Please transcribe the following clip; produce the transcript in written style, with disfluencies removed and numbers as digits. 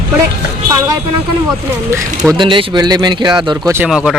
ఇప్పుడే పండుగ అయిపోయినాకనే పోతున్నాయి అన్ని. పొద్దున్న లేచి బిల్డింగ్ మీదకి దొరకొచ్చేమో ఒకటి.